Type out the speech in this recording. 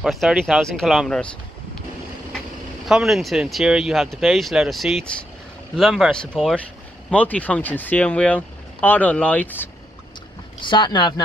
or 30,000 kilometers. Coming into the interior, you have the beige leather seats, lumbar support, multifunction steering wheel, auto lights, sat-nav.